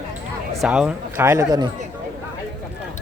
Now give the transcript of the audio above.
สาวขายแล้วตัวนี้